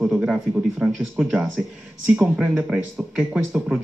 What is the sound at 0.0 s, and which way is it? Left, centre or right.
Speech, centre.